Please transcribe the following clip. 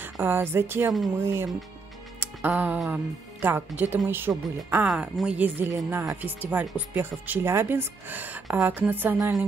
Затем мы... Так, где-то мы еще были. Мы ездили на фестиваль успехов Челябинск, к национальным.